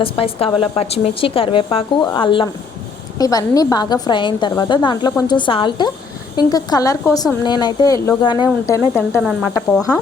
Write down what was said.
Spice కావాలో పచ్చిమిర్చి, కరివేపాకు, అల్లం ఇవన్నీ బాగా ఫ్రై అయిన తర్వాత దాంట్లో కొంచెం సాల్ట్, ఇంకా కలర్ కోసం నేనైతే ఎల్లోగానే ఉంటేనే తింటాను అనమాట పోహ.